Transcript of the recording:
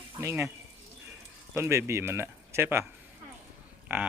นี่ไง ต้น baby มันอะใช่ป่ะ ใช่